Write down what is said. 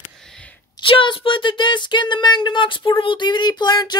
Just put the disc in the Magnavox portable DVD player and